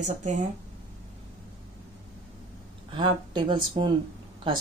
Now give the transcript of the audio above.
सकते हैं। Half table spoon.